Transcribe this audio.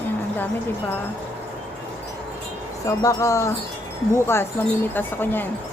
Ayan, ang dami, diba? So, baka bukas mamimitas ako niyan.